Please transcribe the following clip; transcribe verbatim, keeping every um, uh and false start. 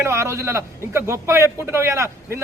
ఆ రోజులలో ఇంకా గొప్పగా చెప్పుకుంటున్నావు. ఇలా నిన్న.